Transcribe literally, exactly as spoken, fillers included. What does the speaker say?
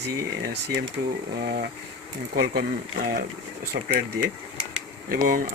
C M two Qualcomm software দিয়ে এবং।